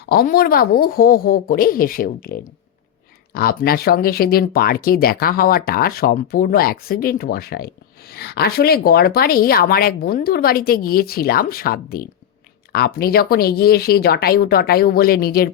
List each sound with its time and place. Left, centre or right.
0.0 s speech: left